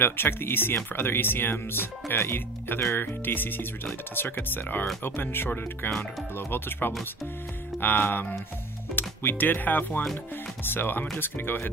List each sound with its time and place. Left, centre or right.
0.0 s speech: left